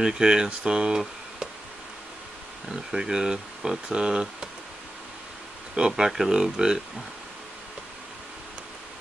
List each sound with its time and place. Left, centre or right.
0.0 s speech: centre
2.7 s speech: centre
5.8 s speech: centre